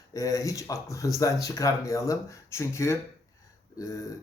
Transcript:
Hiç aklımızdan çıkarmayalım. Çünkü